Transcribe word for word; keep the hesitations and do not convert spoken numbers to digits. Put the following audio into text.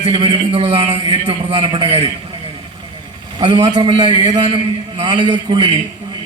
വരും എന്നുള്ളതാണ് ഏറ്റവും പ്രധാനപ്പെട്ട കാര്യം. അതുമാത്രമല്ല, ഏതാനും നാളുകൾക്കുള്ളിൽ.